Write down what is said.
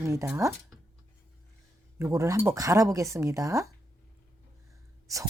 요거를 한번 갈아 보겠습니다.